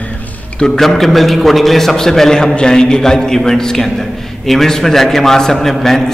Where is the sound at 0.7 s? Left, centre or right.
Centre.